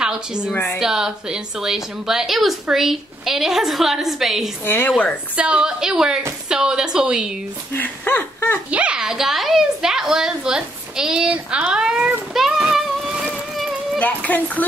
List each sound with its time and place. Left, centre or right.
0.0 s a woman's voice: centre
4.6 s speech: left
5.3 s a woman's voice: centre
7.7 s speech: left
8.6 s a woman's voice: centre
12.7 s boat: centre
13.9 s speech: centre